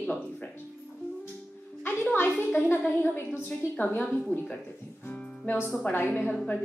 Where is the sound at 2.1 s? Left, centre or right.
Left.